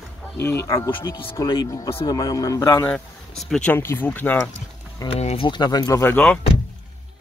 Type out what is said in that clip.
A głośniki z kolei big bassowe mają membranę z plecionki włókna węglowego.